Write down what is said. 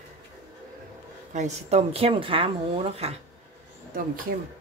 ข้อยสิต้มเค็มขาหมูเนาะค่ะ ต้มเค็ม